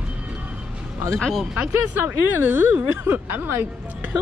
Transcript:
Wow, this bowl. I can't stop eating it. I'm like.